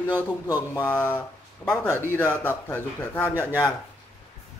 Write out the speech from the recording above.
Thông thường mà các bác có thể đi tập thể dục thể thao nhẹ nhàng.